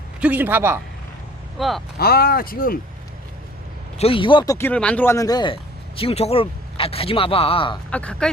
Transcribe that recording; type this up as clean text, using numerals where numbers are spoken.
저기 좀 봐봐. 와. 아, 지금 저기 유압도끼를 만들어 왔는데 지금 저걸 가지 마봐. 아, 가까이.